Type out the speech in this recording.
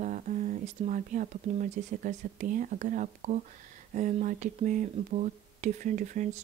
इस्तेमाल भी आप अपनी मर्ज़ी से कर सकती हैं। अगर आपको मार्केट में बहुत डिफरेंट डिफरेंट।